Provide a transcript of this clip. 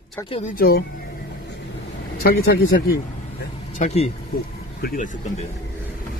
차키 어디 있죠? 차키, 차키, 차키. 네? 차키. 그 분리가 있을 건데요.